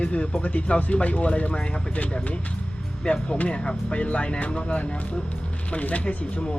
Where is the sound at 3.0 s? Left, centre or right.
Left.